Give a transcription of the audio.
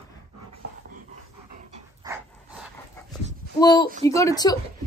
Well, you got to tell.